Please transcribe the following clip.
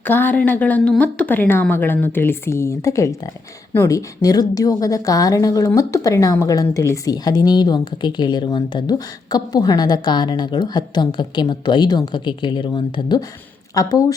ಕಾರಣಗಳನ್ನು ಮತ್ತು ಪರಿಣಾಮಗಳನ್ನು ತಿಳಿಸಿ ಅಂತ ಕೇಳ್ತಾರೆ. ನೋಡಿ, ನಿರುದ್ಯೋಗದ ಕಾರಣಗಳು ಮತ್ತು ಪರಿಣಾಮಗಳನ್ನು ತಿಳಿಸಿ 15 ಅಂಕಕ್ಕೆ ಕೇಳಿರುವಂಥದ್ದು. ಕಪ್ಪು ಹಣದ ಕಾರಣಗಳು 10 ಅಂಕಕ್ಕೆ ಮತ್ತು 5 ಅಂಕಕ್ಕೆ ಕೇಳಿರುವಂಥದ್ದು.